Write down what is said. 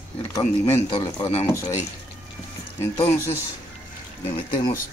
El condimento le ponemos ahí. Entonces le metemos.